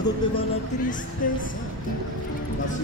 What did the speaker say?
¿Dónde va la tristeza?